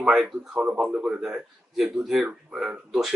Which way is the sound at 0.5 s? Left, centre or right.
Centre.